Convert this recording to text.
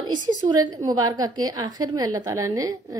इसी सूरह मुबारक के आखिर में अल्लाह ताला ने